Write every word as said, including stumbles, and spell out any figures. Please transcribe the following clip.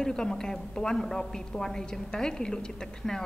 ឬក៏មួយកែវមួយពាន់ ម្ដងពីរពាន់អីចឹងទៅ គេលក់ជាទឹកត្នោត។